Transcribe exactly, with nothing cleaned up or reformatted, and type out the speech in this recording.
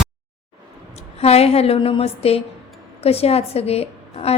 हाय, hello, नमस्ते. कसे आहात सगळे?